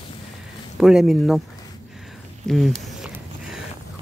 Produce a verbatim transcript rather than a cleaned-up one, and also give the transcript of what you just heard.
뿔 내민 놈. 음.